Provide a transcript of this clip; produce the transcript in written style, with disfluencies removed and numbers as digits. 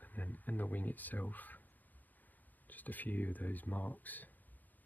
And then in the wing itself, just a few of those marks.